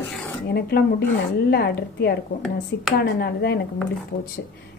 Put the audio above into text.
எனக்கெலாம் முடி நல்லா அடர்த்தியாக இருக்கும். நான் சிக்கானனால தான் எனக்கு முடி போச்சு.